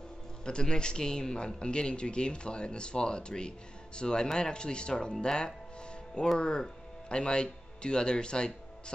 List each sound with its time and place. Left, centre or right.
0.5 s speech: left